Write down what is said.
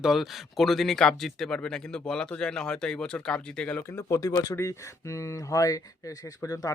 দল কোনো দিনই কাপ জিততে পারবে না, কিন্তু বলা তো যায় না, হয়তো এই বছর কাপ জিতে গেল, কিন্তু প্রতি বছরই হয় শেষ পর্যন্ত।